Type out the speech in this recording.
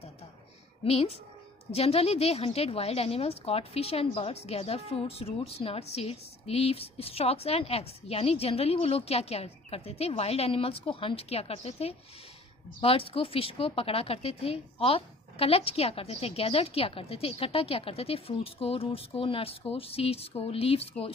था। Means generally they hunted wild animals, caught fish and birds, gather fruits, roots, nuts, seeds, leaves, stalks and eggs. यानी generally वो लोग क्या क्या करते थे, वाइल्ड एनिमल्स को हंट किया करते थे, बर्ड्स को, फिश को पकड़ा करते थे और कलेक्ट किया करते थे, गैदर्ड किया करते थे, इकट्ठा किया करते थे फ्रूट्स को, रूट्स को, नट्स को, सीड्स को, लीव्स को,